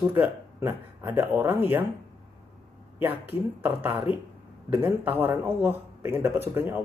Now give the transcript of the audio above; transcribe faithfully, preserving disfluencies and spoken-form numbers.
Surga. Nah, ada orang yang yakin, tertarik dengan tawaran Allah, pengen dapat surganya Allah.